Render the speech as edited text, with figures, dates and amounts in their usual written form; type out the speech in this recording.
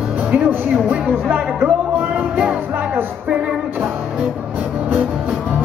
You know she wiggles like a glowworm, dance like a spinning top.